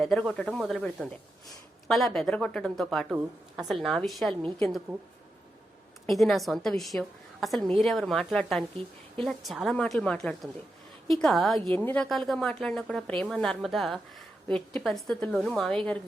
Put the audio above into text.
బెదరగొట్టడం మొదలు పెడుతుంది. అలా బెదరగొట్టడంతో పాటు అసలు నా విషయాలు మీకెందుకు, ఇది నా సొంత విషయం, అసలు మీరెవరు మాట్లాడటానికి, ఇలా చాలా మాటలు మాట్లాడుతుంది. ఇక ఎన్ని రకాలుగా మాట్లాడినా కూడా ప్రేమ నర్మద ఎట్టి పరిస్థితుల్లోనూ మామయ్య గారికి.